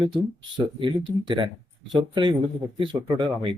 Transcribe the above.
எழுதும் திறன். சொற்களை ஒழுங்குபடுத்தி சொற்றொடர் அமை.